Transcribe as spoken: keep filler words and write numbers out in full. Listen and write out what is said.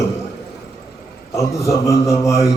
അത് സംബന്ധമായി.